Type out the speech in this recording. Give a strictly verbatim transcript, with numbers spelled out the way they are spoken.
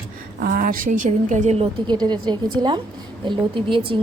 আর সেই সেদিনকে যে লতি কেটে রেখেছিলাম, এই লতি দিয়ে চিংড়ি।